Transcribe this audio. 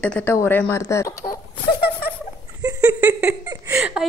கிட்டத்தட்ட ஒரே மாதிரி தான் இருக்கு.